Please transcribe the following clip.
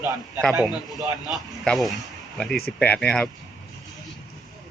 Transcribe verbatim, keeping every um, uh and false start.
ดรจัด ครับผม ตั้งเมืองอุดรเนาะ ครับผม วันที่ สิบแปดเนี่ยครับ